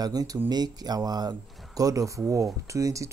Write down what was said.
Are going to make our God of War 20.